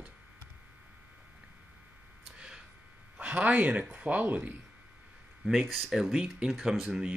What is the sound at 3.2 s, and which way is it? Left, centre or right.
Speech, right.